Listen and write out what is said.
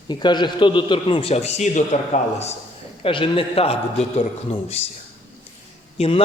І каже, хто доторкнувся? Всі доторкалися. Каже, не так доторкнувся. І